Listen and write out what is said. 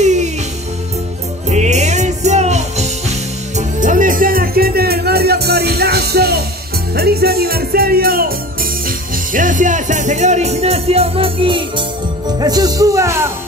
Eso. ¿Dónde está la gente del barrio Corilazo? ¡Feliz aniversario! Gracias al señor Ignacio Maki, Jesús Cuba.